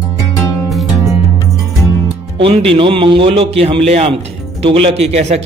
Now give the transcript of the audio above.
उन दिनों मंगोलों के हमले आम थे। तुगलक एक ऐसा